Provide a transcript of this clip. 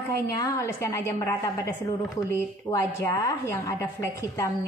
Makanya oleskan aja merata pada seluruh kulit wajah yang ada flek hitamnya.